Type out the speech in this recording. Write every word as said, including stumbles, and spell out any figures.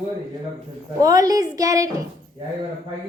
Old is guarantee.